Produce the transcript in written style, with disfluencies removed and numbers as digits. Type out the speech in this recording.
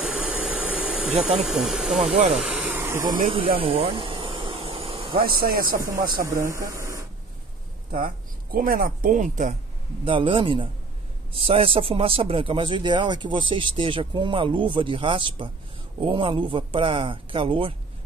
Já está no ponto. Então agora eu vou mergulhar no óleo. Vai sair essa fumaça branca, tá? Como é na ponta da lâmina, sai essa fumaça branca, mas o ideal é que você esteja com uma luva de raspa ou uma luva para calor.